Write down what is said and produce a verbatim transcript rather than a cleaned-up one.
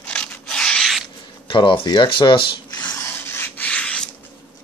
Cut off the excess.